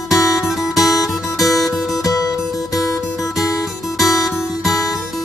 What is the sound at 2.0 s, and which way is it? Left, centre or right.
Music, left.